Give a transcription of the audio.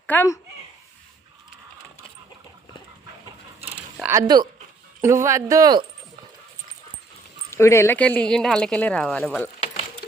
Come. అద్దు, నువ్వు అద్దు. వీడు ఎల్లకెళ్ళి ఈగిండి, వాళ్ళకెళ్ళి రావాలి మళ్ళీ.